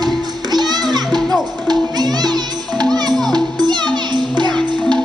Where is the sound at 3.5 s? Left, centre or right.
Right.